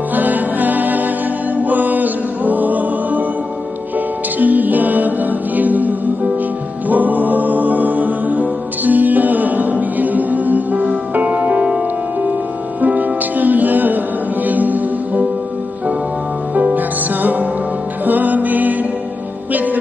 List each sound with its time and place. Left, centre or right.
0.1 s music: right
4.4 s music: right
16.7 s music: right